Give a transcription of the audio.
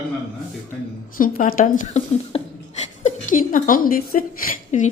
না, refine. Butter নান কি নাম দিছে।